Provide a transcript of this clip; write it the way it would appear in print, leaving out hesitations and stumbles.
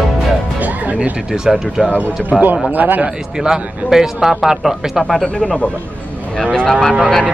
Ya, ini di Desa Dudoawu Jepara ada istilah pesta patok. Pesta patok ini kenapa, Pak? Ya, pesta patok kan.